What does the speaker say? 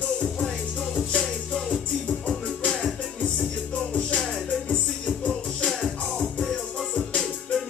Gold rings, gold chains, gold teeth on the grind. Let me see you go shine. Let me see you go shine. All players hustling. Let me.